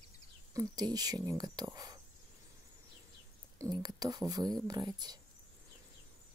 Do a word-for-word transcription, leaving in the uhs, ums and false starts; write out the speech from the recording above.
Но ты еще не готов. Не готов выбрать.